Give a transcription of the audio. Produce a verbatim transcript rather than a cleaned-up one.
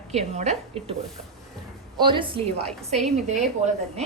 അങ്ങോട്ട് ഇട്ട് കൊടുക്കുക. ഒരു സ്ലീവായി. സെയിം ഇതേപോലെ തന്നെ.